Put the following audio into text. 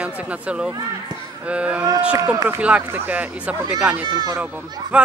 Mających na celu szybką profilaktykę i zapobieganie tym chorobom.